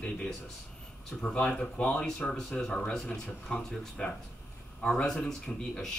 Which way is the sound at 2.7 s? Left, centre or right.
Centre.